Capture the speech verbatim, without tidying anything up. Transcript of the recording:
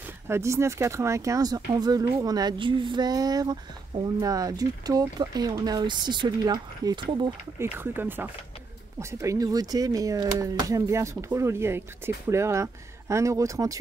dix-neuf quatre-vingt-quinze en velours, on a du vert, on a du taupe et on a aussi celui-là. Il est trop beau, écru comme ça. Bon, c'est pas une nouveauté, mais euh, j'aime bien, ils sont trop jolis avec toutes ces couleurs là. un euro trente-huit.